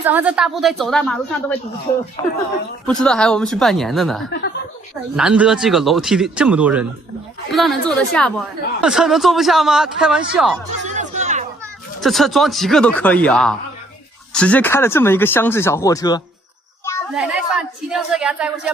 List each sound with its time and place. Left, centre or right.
0.0 s speech: centre
4.3 s speech: left
5.1 s speech: centre
10.8 s music: centre
12.0 s speech: centre
17.6 s speech: centre